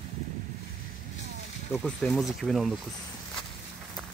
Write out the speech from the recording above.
9 Temmuz 2019.